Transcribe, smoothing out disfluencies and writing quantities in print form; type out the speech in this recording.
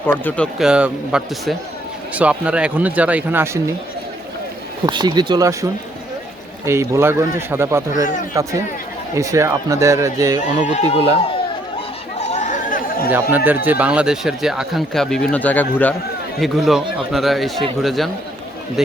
পর্যটক বাড়তেছে। সো আপনারা এখনও যারা এখানে আসেননি, খুব শীঘ্রই চলে আসুন এই ভোলাগঞ্জের সাদা পাথরের কাছে এসে আপনাদের যে অনুভূতিগুলা, যে আপনাদের যে বাংলাদেশের যে আকাঙ্ক্ষা বিভিন্ন জায়গা ঘোরার, এগুলো আপনারা এসে ঘুরে যান।